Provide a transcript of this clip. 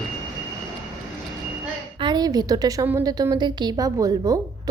আর এই ভেতরটা সম্বন্ধে তোমাদের কী বা বলবো।